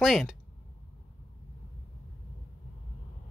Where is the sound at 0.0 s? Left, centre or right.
Centre.